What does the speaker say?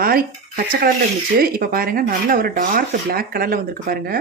மாதிரி பச்சை கலரில் இருந்துச்சு. இப்போ பாருங்கள், நல்ல ஒரு டார்க் பிளாக் கலரில் வந்திருக்கு பாருங்கள்.